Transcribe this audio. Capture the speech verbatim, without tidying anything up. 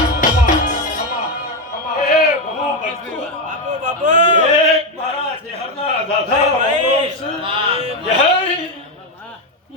એ ભગુ ભક્તો, એક મારા ચહેરના દાદા જય.